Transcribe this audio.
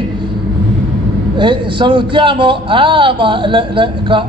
E salutiamo, ah, ma